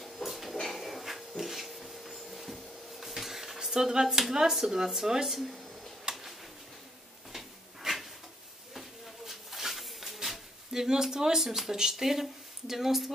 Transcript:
122, 128. 98, 104, 98.